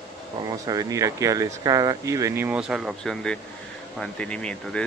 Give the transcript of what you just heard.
Vamos a venir aquí a la SCADA y venimos a la opción de mantenimiento.